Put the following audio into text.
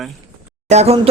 এখন।